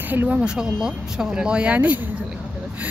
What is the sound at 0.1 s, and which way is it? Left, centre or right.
Speech, right.